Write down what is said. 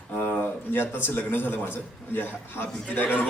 म्हणजे आत्ताच लग्न झालं माझं, म्हणजे हा भीतीदायक अनुभव.